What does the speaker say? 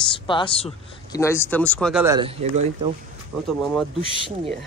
Espaço que nós estamos com a galera. E agora então vamos tomar uma duchinha.